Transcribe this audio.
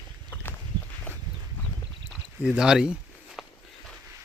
ఇది దారి.